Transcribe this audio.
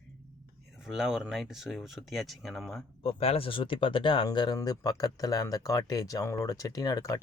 இது ஃபுல்லாக ஒரு நைட்டு சுற்றியாச்சுங்க நம்ம. இப்போ பேலஸை சுற்றி பார்த்துட்டு அங்கேருந்து பக்கத்தில் அந்த காட்டேஜ், அவங்களோட செட்டிநாடு காட்டேஜ்.